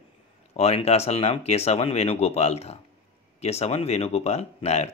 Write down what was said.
और इनका असल नाम केशवन वेणुगोपाल था, केशवन वेणुगोपाल नायर।